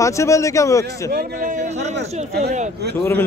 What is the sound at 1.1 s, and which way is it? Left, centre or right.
Speech, right.